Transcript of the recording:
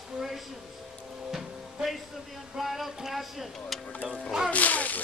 Aspirations, face of the unbridled passion.